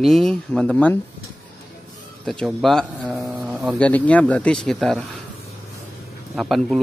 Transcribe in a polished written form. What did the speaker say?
Ini teman-teman, kita coba organiknya berarti sekitar 80.